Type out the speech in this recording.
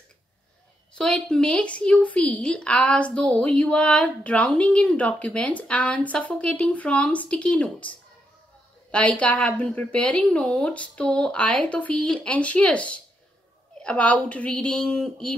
So it makes you feel as though you are drowning in documents and suffocating from sticky notes. Like I have been preparing notes, so I to feel anxious about reading.